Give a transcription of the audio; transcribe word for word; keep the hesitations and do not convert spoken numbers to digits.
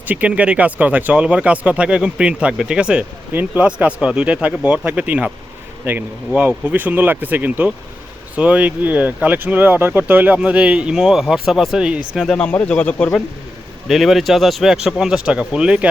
Chicken curry কাজ করা থাকছে, অল ওভার কাজ করা থাকবে এবং প্রিন্ট থাকবে, ঠিক আছে? প্রিন্ট প্লাস কাজ করা দুইটাই থাকবে, বড় থাকবে তিন হাত। দেখেন, ওয়াও, খুবই সুন্দর লাগতেছে কিন্তু। সো এই কালেকশনগুলো অর্ডার করতে হলে আপনাদের এই ইমো হোয়াটসঅ্যাপ আছে, এই স্ক্রিনে দেওয়া নাম্বারে যোগাযোগ করবেন। ডেলিভারি চার্জ আসবে একশো পঞ্চাশ টাকা, ফুললি।